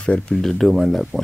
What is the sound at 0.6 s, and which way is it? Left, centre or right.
Speech, centre.